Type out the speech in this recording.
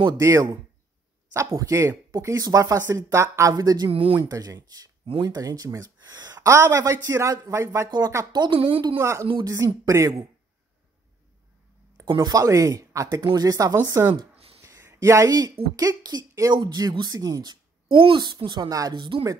Modelo. Sabe por quê? Porque isso vai facilitar a vida de muita gente. Muita gente mesmo. Ah, mas vai tirar, vai colocar todo mundo no desemprego. Como eu falei, a tecnologia está avançando. E aí, o que que eu digo o seguinte? Os funcionários do